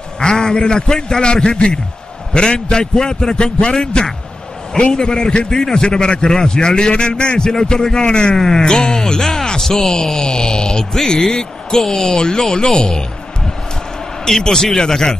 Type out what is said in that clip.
Abre la cuenta la Argentina. 34-40. 1 para Argentina, 0 para Croacia. Lionel Messi, el autor de gol. Golazo de Cololo. Imposible atajar.